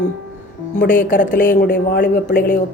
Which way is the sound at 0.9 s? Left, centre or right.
Left.